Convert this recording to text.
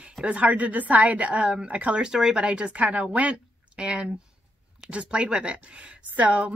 It was hard to decide a color story, but I just kind of went and just played with it. So